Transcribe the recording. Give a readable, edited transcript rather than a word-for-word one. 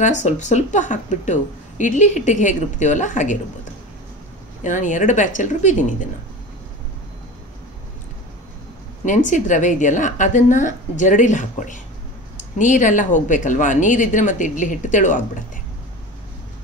ಸ್ವಲ್ಪ ಸ್ವಲ್ಪ ಹಾಕಿಬಿಟ್ಟು ಇಡ್ಲಿ ಹಿಟ್ಟಿಗೆ ಹೇಗೆ ರುಬ್ತೀವಲ್ಲ ಹಾಗೆ ರುಬ್ಬೋದು. ನಾನು 2 ಬ್ಯಾಚಲ್ಲಿ ರುಬ್ಬಿದ್ದೀನಿ ಇದನ್ನು. ನೆನೆಸಿದ ರವೆ ಇದೆಯಲ್ಲ ಅದನ್ನು ಜರಡಿಲಿ ಹಾಕ್ಕೊಳ್ಳಿ. ನೀರೆಲ್ಲ ಹೋಗಬೇಕಲ್ವಾ, ನೀರಿದ್ದರೆ ಮತ್ತು ಇಡ್ಲಿ ಹಿಟ್ಟು ತೆಳು ಆಗಿಬಿಡತ್ತೆ.